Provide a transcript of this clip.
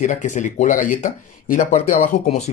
Que se licuó la galleta, y la parte de abajo como si